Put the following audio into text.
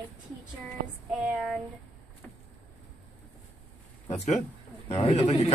Teachers and... That's good. All right, I think you